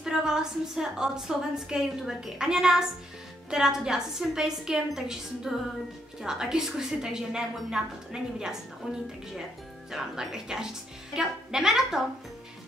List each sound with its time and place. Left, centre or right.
0.0 s a woman's voice: centre
9.8 s a woman's voice: centre